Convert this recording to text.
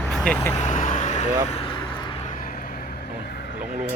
ดูครับ นู่นลงลุง